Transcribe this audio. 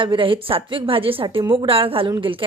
विरहित सात्विक भाजीसाठी मूग डाळ घालून गिलक्या.